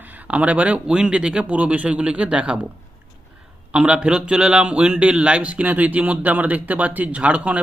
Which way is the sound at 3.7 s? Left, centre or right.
Right.